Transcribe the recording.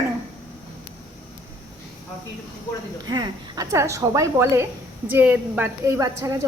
হ্যাঁ, আচ্ছা, সবাই বলে যে এই বাচ্চারা।